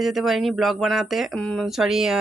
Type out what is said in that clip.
যেতে পারিনি ব্লগ বানাতে, সরি।